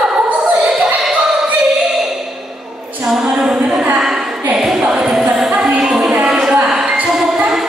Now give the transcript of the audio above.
Bố cứ gửi lên cho anh con gì? Cháu nói đúng đấy bác ạ. Để thuốc bảo vệ thực vật phát huy tối đa hiệu quả trong công tác.